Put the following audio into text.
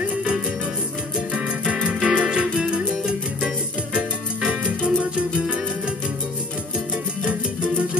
(no speech)